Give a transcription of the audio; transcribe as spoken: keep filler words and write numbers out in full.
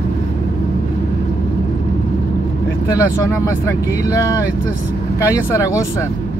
Esta es la zona más tranquila. Esta es calle Zaragoza.